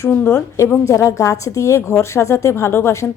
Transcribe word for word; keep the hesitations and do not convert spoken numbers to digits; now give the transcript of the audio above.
সুন্দর এবং যারা গাছ দিয়ে ঘর সাজাতে ভালোবাসেন।